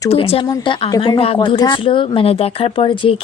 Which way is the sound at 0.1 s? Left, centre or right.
Left.